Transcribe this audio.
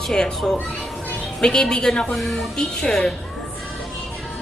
So, may kaibigan akong teacher.